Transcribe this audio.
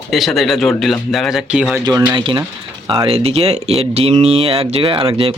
এর সাথে এটা জোর দিলাম, দেখা যাক কী হয়, জোর নেয় কিনা। আর এদিকে এর ডিম নিয়ে এক জায়গায় আরেক জায়গায়।